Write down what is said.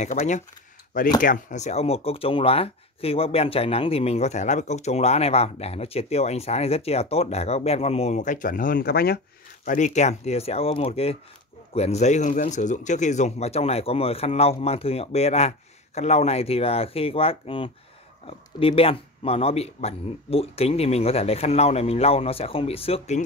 Các bác nhé. Và đi kèm nó sẽ có một cốc chống lóa. Khi các bác ben trời nắng thì mình có thể lắp cái cốc chống lóa này vào để nó triệt tiêu ánh sáng này rất là tốt, để các bác ben con mồi một cách chuẩn hơn các bác nhé. Và đi kèm thì sẽ có một cái quyển giấy hướng dẫn sử dụng trước khi dùng, và trong này có một khăn lau mang thương hiệu BSA. Khăn lau này thì là khi các bác đi ben mà nó bị bẩn bụi kính thì mình có thể lấy khăn lau này mình lau, nó sẽ không bị xước kính.